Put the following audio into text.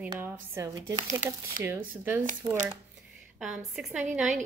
Off. So we did pick up two. So those were $6.99.